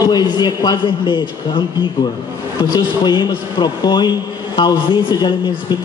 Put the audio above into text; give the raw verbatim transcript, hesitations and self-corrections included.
Poesia quase hermética, ambígua. Os seus poemas propõem a ausência de elementos.